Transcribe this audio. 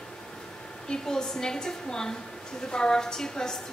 equals negative 1 to the power of 2 plus